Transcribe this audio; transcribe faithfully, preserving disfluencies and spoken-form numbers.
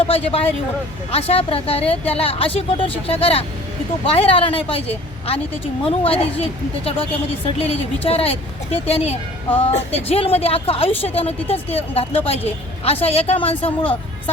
पाहिजे बाहेर येऊन. अशा प्रकारे त्याला अशी कठोर शिक्षा करा की तो बाहेर आला नाही पाहिजे आणि त्याची मनुवादी जी त्याच्या डोक्यामध्ये सडलेले जे विचार आहेत ते त्याने अ, ते जेलमध्ये अख्खं आयुष्य त्यानं तिथंच ते घातलं पाहिजे. अशा एका माणसामुळं.